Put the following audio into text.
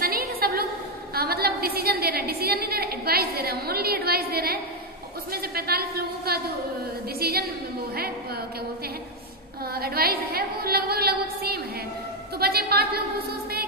नहीं है कि सब लोग मतलब डिसीजन दे रहे हैं, डिसीजन नहीं दे रहे, एडवाइस दे रहे हैं, ओनली एडवाइस दे रहे हैं। उसमें से 45 लोगों का जो डिसीजन वो है, क्या बोलते हैं, एडवाइस है, वो लगभग लगभग सेम है। तो बचे 5 लोग वो सोचते हैं।